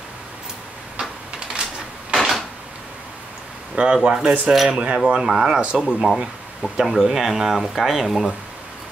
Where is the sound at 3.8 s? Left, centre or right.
Right.